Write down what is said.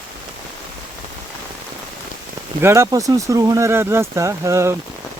गडापासून सुरू होणारा रस्ता.